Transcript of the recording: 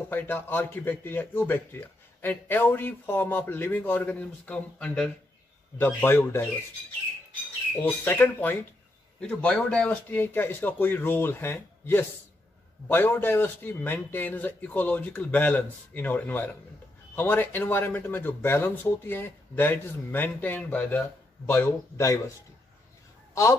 Phyta, archaebacteria, eubacteria, and every form of living organisms come under the biodiversity. और second point, ये जो biodiversity है क्या इसका कोई रोल है? Yes, biodiversity maintains ecological balance in our environment. हमारे एनवायरनमेंट में जो बैलेंस होती है that is maintained by the biodiversity. अब।